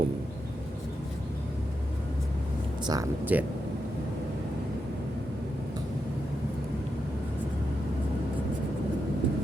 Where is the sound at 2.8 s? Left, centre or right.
Centre.